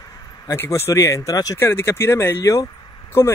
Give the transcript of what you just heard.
Anche questo rientra, cercare di capire meglio come